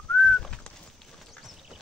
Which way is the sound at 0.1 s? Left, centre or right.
Centre.